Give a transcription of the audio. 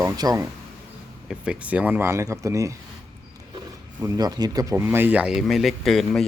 2 ช่อง เอฟเฟกต์เสียงหวานๆเลยครับตัวนี้ รุ่นยอดฮิตครับผมไม่ใหญ่ไม่เล็กเกินไม่